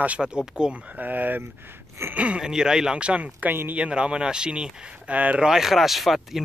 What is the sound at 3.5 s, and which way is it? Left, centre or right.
Speech, right.